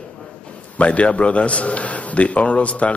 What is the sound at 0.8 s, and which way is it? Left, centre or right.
A man's voice, left.